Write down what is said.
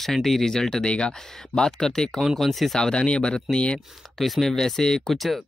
ही result देगा। बात करते हैं कौन कौन सी सावधानियाँ बरतनी है, तो इसमें वैसे कुछ